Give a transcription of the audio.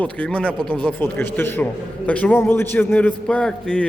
І мене потім зафоткаєш, ти що? Так що вам величезний респект і.